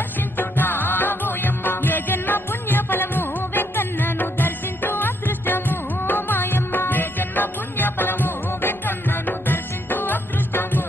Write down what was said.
దర్శించుట ఓయమ్మ. ఏ జన్మ పుణ్య ఫలము వెంకన్నను దర్శించు అదృష్టము మాయమ్మ. ఏ జన్మ పుణ్య ఫలము వెంకన్నను దర్శించు అదృష్టము.